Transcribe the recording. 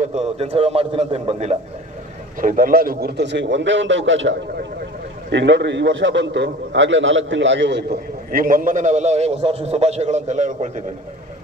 ಇವತ್ತು ಜನಸೇವೆ ಮಾಡ್ತೀನಿ ಅಂತ ಏನು ಬಂದಿಲ್ಲ. ಸೊ ಇದೆಲ್ಲ ನೀವು ಗುರುತಿಸಿ ಒಂದೇ ಒಂದು ಅವಕಾಶ. ಈಗ ನೋಡ್ರಿ, ಈ ವರ್ಷ ಬಂತು, ಆಗ್ಲೇ 4 ತಿಂಗಳು ಆಗೇ ಹೋಯ್ತು. ಈಗ ಮೊನ್ನೆ ನಾವೆಲ್ಲ ಹೊಸ ವರ್ಷ ಶುಭಾಶಯಗಳು ಅಂತೆಲ್ಲ ಹೇಳ್ಕೊಳ್ತಿದ್ವಿ.